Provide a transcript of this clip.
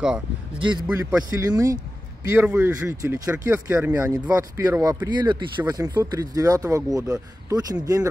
Здесь были поселены первые жители, черкесские армяне, 21 апреля 1839 года. Точен день.